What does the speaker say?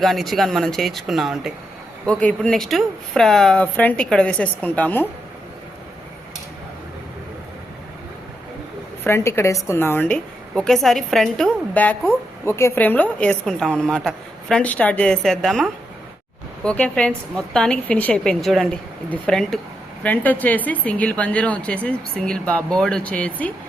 కానీ ఇచ్చి కానీ మనం చేయించుకున్నామంటే. ఓకే, ఇప్పుడు నెక్స్ట్ ఫ్రంట్ ఇక్కడ వేసేసుకుంటాము. ఫ్రంట్ ఇక్కడ వేసుకుందామండి. ఒకేసారి ఫ్రంట్ బ్యాక్ ఒకే ఫ్రేమ్లో వేసుకుంటాం అనమాట. ఫ్రంట్ స్టార్ట్ చేసేద్దామా? ఓకే ఫ్రెండ్స్, మొత్తానికి ఫినిష్ అయిపోయింది చూడండి. ఇది ఫ్రంట్ వచ్చేసి సింగిల్ పంజరం వచ్చేసి సింగిల్ బోర్డ్ వచ్చేసి.